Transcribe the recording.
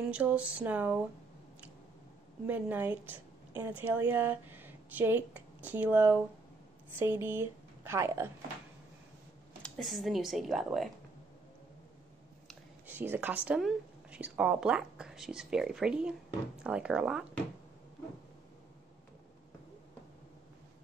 Angel, Snow, Midnight, Anatalia, Jake, Kilo, Sadie, Kaya. This is the new Sadie, by the way. She's a custom. She's all black. She's very pretty. I like her a lot.